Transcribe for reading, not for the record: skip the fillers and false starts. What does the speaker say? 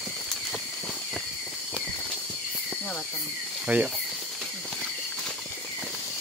Ini batang. Oh, iya.